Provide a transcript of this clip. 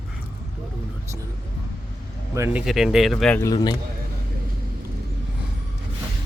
Door కూడా original. బండికి రెండు ఎయిర్ బ్యాగులు ఉన్నాయి.